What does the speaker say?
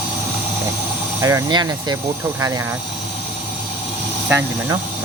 အဲ့တော့220ဗို့ထုတ်ထားတဲ့ဟာစမ်းကြည့်မယ်နော်။